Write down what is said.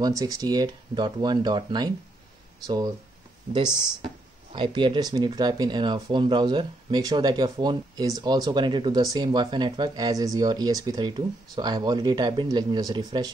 168.1.9. So this IP address we need to type in our phone browser. Make sure that your phone is also connected to the same Wi-Fi network as is your ESP32. So I have already typed in. Let me just refresh.